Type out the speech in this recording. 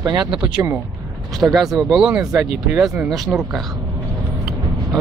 Понятно почему. Потому что газовые баллоны сзади привязаны на шнурках.